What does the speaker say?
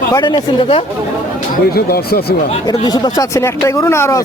কয়টা নিয়েছেন চাচা? 210 আছে। এটা 210 চাচ্ছেন, একটাই গরু না আরো?